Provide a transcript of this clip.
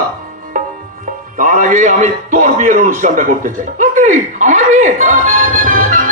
তার আগে আমি তোর বিয়ের অনুষ্ঠানটা করতে চাই। আমার বিয়ে?